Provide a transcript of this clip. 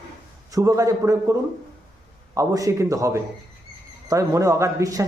শুভ কাজে প্রয়োগ করুন, অবশ্যই কিন্তু হবে। তবে মনে অগাধ বিশ্বাস।